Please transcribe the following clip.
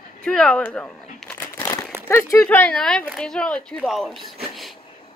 $2 only. It says $2.29, but these are only $2.